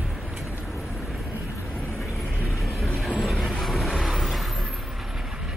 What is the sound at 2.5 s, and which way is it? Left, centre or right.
Vehicle, centre.